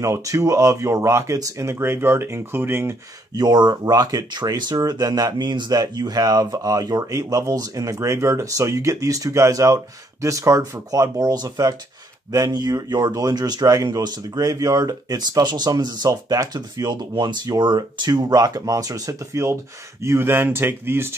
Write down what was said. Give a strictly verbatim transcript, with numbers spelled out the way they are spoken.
know, two of your rockets in the graveyard, including your Rocket Tracer, then that means that you have uh, your eight levels in the graveyard. So you get these two guys out, discard for Quadborrel's effect. Then you, your Dillingerous Dragon goes to the graveyard. It special summons itself back to the field once your two rocket monsters hit the field. You then take these two.